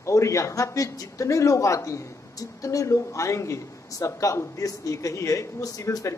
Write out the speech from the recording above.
और यहाँ पे जितने लोग आते हैं, जितने लोग आएंगे, सबका उद्देश्य एक ही है कि वो सिविल।